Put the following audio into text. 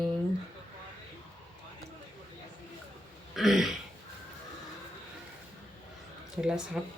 எல்லாம்.